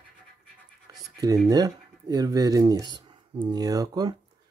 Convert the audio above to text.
Skrynia ir vėrinys. Nieko.